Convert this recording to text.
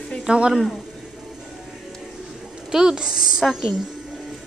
Don't let him. Dude, this is sucking.